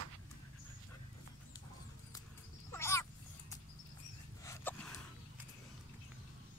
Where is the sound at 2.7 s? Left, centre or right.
Centre.